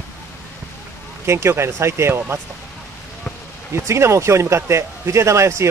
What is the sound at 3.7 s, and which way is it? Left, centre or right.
Speech, right.